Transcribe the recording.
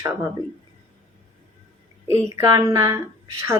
স্বাভাবিক। এই কান্না।